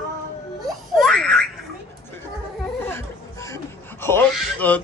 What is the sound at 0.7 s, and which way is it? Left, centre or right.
Baby laughter, centre.